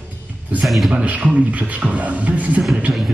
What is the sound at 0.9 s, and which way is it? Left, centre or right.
Speech, right.